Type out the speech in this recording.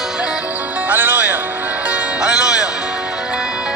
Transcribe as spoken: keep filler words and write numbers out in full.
Hallelujah. Hallelujah.